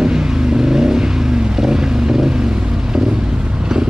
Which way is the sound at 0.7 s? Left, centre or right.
Centre.